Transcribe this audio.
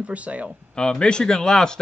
For sale. Michigan Lifestyle.